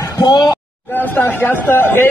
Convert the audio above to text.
Pro.